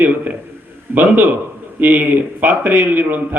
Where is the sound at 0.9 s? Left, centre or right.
Right.